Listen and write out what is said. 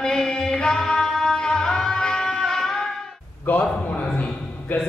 گارف پاؤنا سی۔